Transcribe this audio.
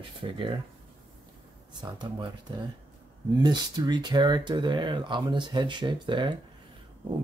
Figure. Santa Muerte. Mystery character there. Ominous head shape there. Ooh,